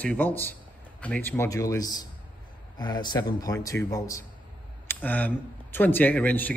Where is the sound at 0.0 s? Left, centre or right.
Centre.